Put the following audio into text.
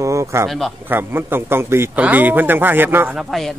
ครับ แม่นบ่ ครับ มันต้องดี ต้องดี เพิ่นจั่งพาเฮ็ดเนาะ เนาะ พาเฮ็ดเ